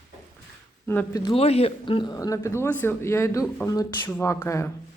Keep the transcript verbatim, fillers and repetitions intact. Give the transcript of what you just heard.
На підлогі, на підлозі я йду, воно чвакає.